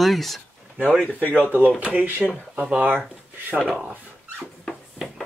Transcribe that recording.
Place. Now we need to figure out the location of our shutoff.